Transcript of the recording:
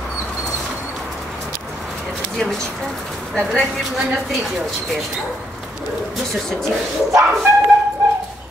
Это девочка. Фотография номер 3 девочка это. Ну все, все, тихо.